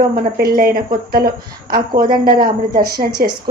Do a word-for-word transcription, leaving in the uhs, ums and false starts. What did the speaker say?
మన పెళ్ళైన కొత్తలో ఆ కోదండరాముని దర్శనం చేసుకు.